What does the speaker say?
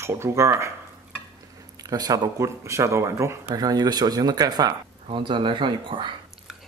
炒猪肝啊，要下到锅，下到碗中，来上一个小型的盖饭，然后再来上一块。